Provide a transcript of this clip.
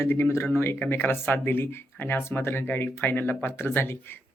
नंदीने मित्रांनो एकामेकाला साथ दिली आणि आज मात्र गाडी फायनलला पात्र झाली.